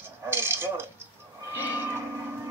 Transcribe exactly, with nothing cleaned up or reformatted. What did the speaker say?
I had to kill it.